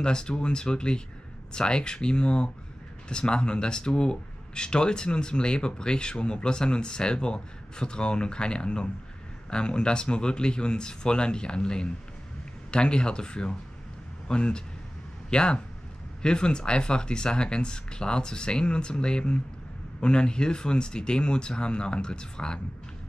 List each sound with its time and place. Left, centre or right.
0.0 s speech: centre